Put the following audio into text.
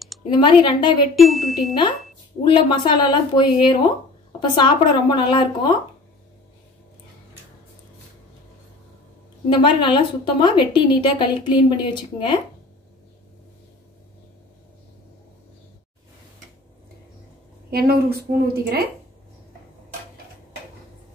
இந்த மாதிரி ரெண்டாக வெட்டி விட்டுக்கிட்டிங்கன்னா உள்ள மசாலாலாம் போய் ஏறும். அப்போ சாப்பிட ரொம்ப நல்லாயிருக்கும். இந்த மாதிரி நல்லா சுத்தமாக வெட்டி நீட்டாக க்ளீன் பண்ணி வச்சுக்கோங்க. எண்ணெய் ஒரு ஸ்பூன் ஊற்றிக்கிறேன்.